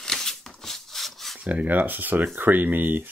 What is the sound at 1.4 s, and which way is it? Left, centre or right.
Speech, right.